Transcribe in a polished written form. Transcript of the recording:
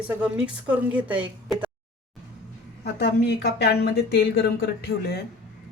सगळं मिक्स करून घेत आहे. आता मी एका पॅनमध्ये तेल गरम करत ठेवलं आहे.